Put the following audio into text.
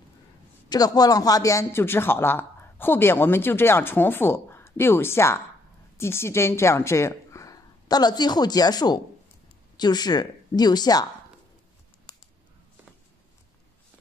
这个波浪花边就织好了。后边我们就这样重复6下第7针这样织，到了最后结束就是6下。